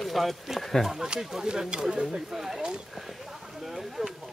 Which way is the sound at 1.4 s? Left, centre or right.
Right.